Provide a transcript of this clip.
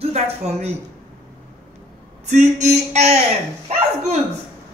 Do that for me. T-E-N. That's good.